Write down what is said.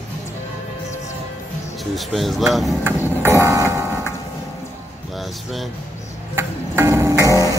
Two spins left. Last spin.